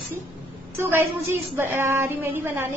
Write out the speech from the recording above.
तो गाइज मुझे इस रेमेडी बनाने।